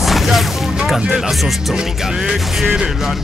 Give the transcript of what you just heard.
Candelazos Tropicales.